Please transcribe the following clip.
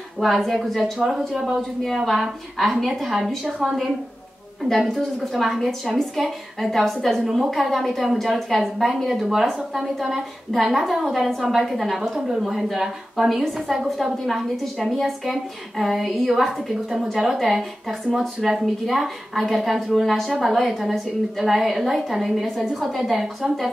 و از یک حجره چهار حجره به وجود میاد و اهمیت هر دوش خواندیم. در mitosis گفتم اهمیتش همیست که توسط از نمو کرده می‌تونه، حجراتی که از بین می‌ره دوباره ساخته می‌تونه، نه تنها در انسان بلکه در نبات هم role مهم داره. و meiosis گفته بودیم اهمیتش دمی است که این وقتی که گفتم حجرات تقسیمات صورت می‌گیره، اگر کنترل نشه به لای تنایی می‌رسه. از این خاطر در انقسام.